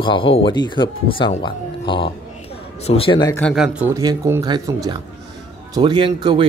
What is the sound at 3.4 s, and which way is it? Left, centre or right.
Speech, centre.